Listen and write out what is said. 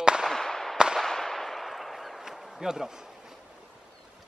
Biodro.